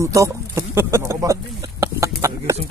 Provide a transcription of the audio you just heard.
To. Ako ba?